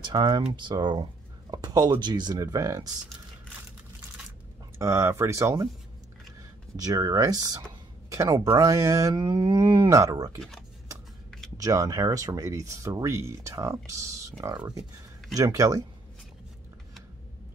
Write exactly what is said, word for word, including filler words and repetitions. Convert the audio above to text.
Time, so apologies in advance. Uh, Freddie Solomon, Jerry Rice, Ken O'Brien, not a rookie. John Harris from eighty-three Topps, not a rookie. Jim Kelly.